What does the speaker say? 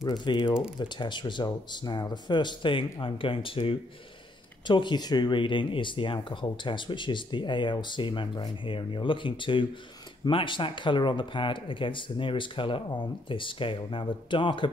Reveal the test results. Now, the first thing I'm going to talk you through reading is the alcohol test, which is the ALC membrane here, and you're looking to match that colour on the pad against the nearest colour on this scale. Now, the darker